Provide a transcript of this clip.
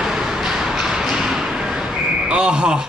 Aha.